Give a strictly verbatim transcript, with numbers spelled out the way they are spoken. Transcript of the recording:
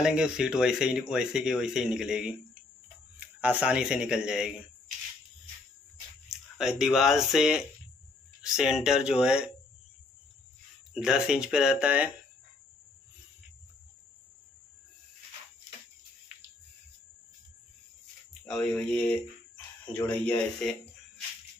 डालेंगे सीट वैसे ही वैसे की वैसे ही निकलेगी, आसानी से निकल जाएगी। और दीवार से सेंटर जो है दस इंच पे रहता है। और ये जोड़ैया ऐसे।